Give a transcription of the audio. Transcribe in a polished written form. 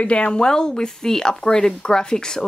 Down well with the upgraded graphics.